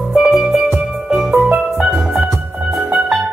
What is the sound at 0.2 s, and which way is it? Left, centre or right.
Music, centre.